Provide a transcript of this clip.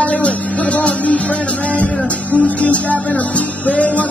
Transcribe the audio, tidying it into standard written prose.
Alleyway, looking for a new friend, a man in a coonskin cap and a big.